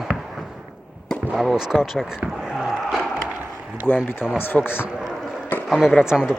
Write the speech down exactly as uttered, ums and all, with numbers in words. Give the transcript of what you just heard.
Paweł Skoczek, w głębi Tomasz Fuchs. A my wracamy do